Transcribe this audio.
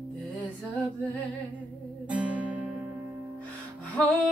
There's a better home.